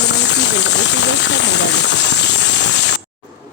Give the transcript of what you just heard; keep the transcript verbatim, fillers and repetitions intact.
মানে কী বলবো, এ to Z সব মোবাইলে।